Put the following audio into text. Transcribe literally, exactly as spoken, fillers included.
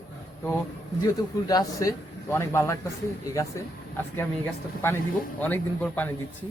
তো যেহেতু ফুলটা আসছে, তো অনেক ভালো লাগতেছে এই গাছে। আজকে আমি এই গাছটাতে পানি দিব, অনেকদিন পর পানি দিচ্ছি।